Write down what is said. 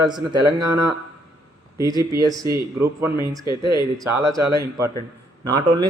Telangana TGPSC group 1 మెయిన్స్కి అయితే ఇది చాలా చాలా important. Not only.